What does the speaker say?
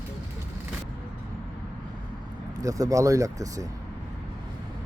দেখতে ভালোই লাগতেছে।